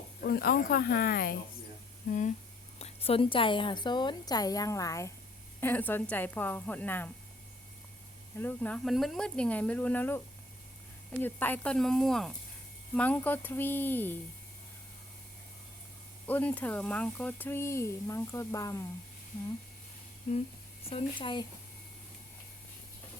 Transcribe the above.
Und Onkel Hai สนใจค่ะ สนใจอย่างหลาย สนใจพอหดน้ำนะลูกเนาะมันมืดๆยังไงไม่รู้นะลูก มันอยู่ใต้ต้นมะม่วง Mango tree Unter mango tree mango Baum สนใจ